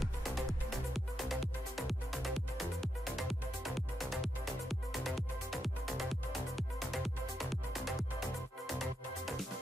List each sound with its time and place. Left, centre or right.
0.0 s music: centre